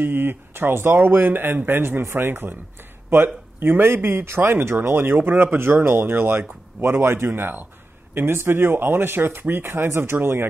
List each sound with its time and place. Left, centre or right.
0.0 s speech: right